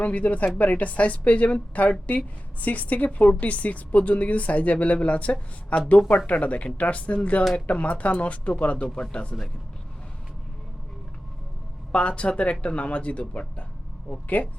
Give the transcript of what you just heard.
ভিতরে থাকবে। আর এটা সাইজ পেয়ে যাবেন 36 থেকে 46 পর্যন্ত কিন্তু সাইজ অ্যাভেলেবেল আছে। আর দোপাট্টাটা দেখেন, টার্সেল দেওয়া একটা মাথা নষ্ট করা দোপাট্টা আছে দেখেন, 5 হাতের একটা নামাজি দোপাট্টা। ওকে।